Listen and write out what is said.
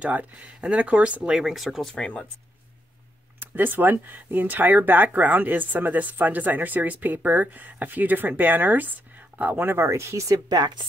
Dot. And then, of course, layering circles framelits. This one, the entire background is some of this fun designer series paper, a few different banners, one of our adhesive backed